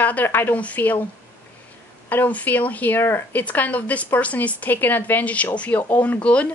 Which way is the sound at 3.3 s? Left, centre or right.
Left.